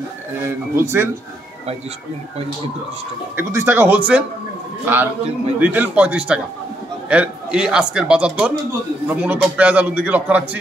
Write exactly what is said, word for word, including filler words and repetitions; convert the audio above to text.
Wholesale একত্রিশ টাকা wholesale আর retail পঁয়ত্রিশ টাকা। এর এই আজকের বাজার দর। আমরা মূলত পেঁয়াজ আলুর দিকে লক্ষ্য রাখছি।